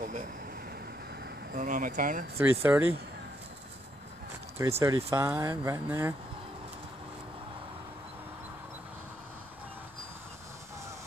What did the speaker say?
Little bit. Where am I on my timer? 3:30, 3:35, right in there.